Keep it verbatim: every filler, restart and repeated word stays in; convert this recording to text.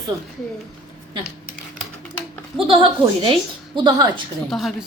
Heh. Bu daha koyu renk, bu daha açık renk. Bu daha güzel.